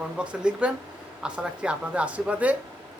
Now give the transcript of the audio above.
Comment বক্সে লিখবেন। আশা রাখছি আপনাদের আশীর্বাদে।